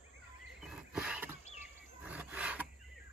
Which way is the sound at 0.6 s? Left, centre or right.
Centre.